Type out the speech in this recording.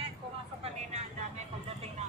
Pumasok kanina, ang dami pagdating.